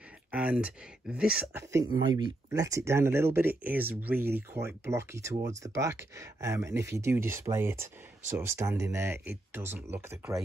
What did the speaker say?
And this, I think, maybe lets it down a little bit. It is really quite blocky towards the back. And if you do display it sort of standing there, it doesn't look the greatest.